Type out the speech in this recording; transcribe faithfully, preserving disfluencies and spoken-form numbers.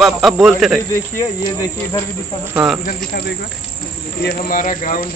अब अब बोलते रहे। ये देखिए, ये देखिए, इधर भी दिखा दो। हाँ। इधर दिखा दो एक बार। ये हमारा ग्राउंड।